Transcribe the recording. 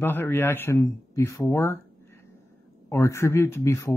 Buffett reaction before, or a tribute to before.